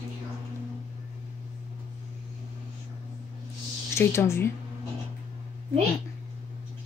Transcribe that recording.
Je t'ai vu. Oui.